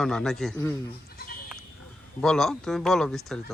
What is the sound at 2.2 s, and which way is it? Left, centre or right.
Speech, centre.